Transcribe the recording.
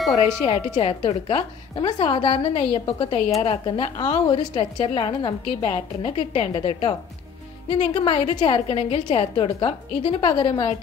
കുറേശ്ശെയായിട്ട് ചേർത്ത് കൊടുക്കുക. നമ്മൾ സാധാരണ നെയ്യപ്പമൊക്കെ തയ്യാറാക്കുന്ന ആ ഒരു സ്ട്രക്ചറിലാണ് നമുക്ക് ഈ ബാറ്ററിന് കിട്ടേണ്ടത് കേട്ടോ. ഇനി നിങ്ങൾക്ക് മൈദ ചേർക്കണമെങ്കിൽ ചേർത്ത് കൊടുക്കാം. ഇതിന് പകരമായിട്ട്